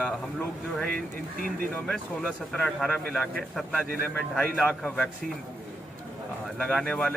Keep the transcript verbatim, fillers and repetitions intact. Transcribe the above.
हम लोग जो है इन, इन तीन दिनों में सोलह, सत्रह, अठारह मिला के सतना जिले में ढाई लाख वैक्सीन लगाने वाले।